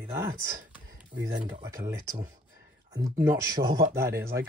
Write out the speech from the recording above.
That. We've then got like a little, I'm not sure what that is. I